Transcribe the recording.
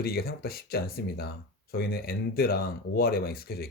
그리기가 생각보다 쉽지 않습니다. 저희는 AND랑 OR에만 익숙해져.